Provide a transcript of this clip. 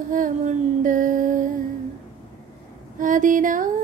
മോഹമുണ്ട്. അതിനാ.